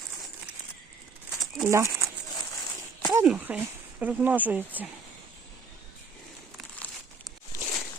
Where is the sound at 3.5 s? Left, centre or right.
Centre.